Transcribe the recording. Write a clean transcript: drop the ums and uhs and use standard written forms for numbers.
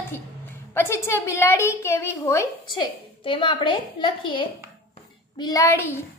નથી. પછી છે બિલાડી કેવી હોય છે? તો એમાં આપણે લખીએ બિલાડી.